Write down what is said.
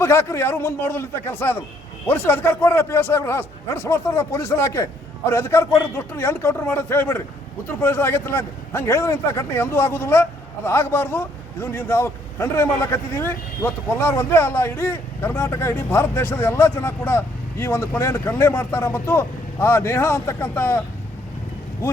ಹಾಕ್ರಿ, ಯಾರು ಮುಂದೆ ಮಾಡೋದಿಲ್ಲ ಇಂಥ ಕೆಲಸ. ಅದನ್ನು ಪೊಲೀಸರು ಅಧಿಕಾರ ಕೊಡ್ರಿ. PSI ನಡೆಸ ಮಾಡ್ತಾರೆ ನಾವು ಪೊಲೀಸರು ಹಾಕಿ ಅವ್ರು ಅಧಿಕಾರ ಕೊಡ್ರಿ. ದುಷ್ಟರು ಎನ್ ಕೌಂಟರ್ ಮಾಡೋದು ಹೇಳ್ಬಿಡ್ರಿ. ಉತ್ತರ ಪ್ರದೇಶ ಆಗೈತಿಲ್ಲ ಹಂಗೆ ಹೇಳಿದ್ರೆ ಇಂಥ ಘಟನೆ ಎಂದೂ ಆಗೋದಿಲ್ಲ, ಅದು ಆಗಬಾರ್ದು. ಇದು ನೀವು ನಾವು ಖಂಡನೆ ಮಾಡ್ಲಕತ್ತಿದ್ದೀವಿ. ಇವತ್ತು ಕೊಲ್ಲಾರ ಒಂದೇ ಅಲ್ಲ, ಇಡೀ ಕರ್ನಾಟಕ, ಇಡೀ ಭಾರತ ದೇಶದ ಎಲ್ಲ ಜನ ಕೂಡ ಈ ಒಂದು ಕೊಲೆಯನ್ನು ಖಂಡನೆ ಮಾಡ್ತಾರೆ. ಮತ್ತು ಆ ನೇಹ ಅಂತಕ್ಕಂಥ.